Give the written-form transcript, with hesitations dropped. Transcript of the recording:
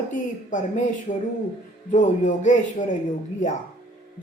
परमेश्वरू जो योगेश्वर योगिया.